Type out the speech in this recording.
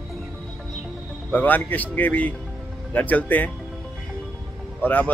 भगवान कृष्ण के भी घर चलते हैं। और अब।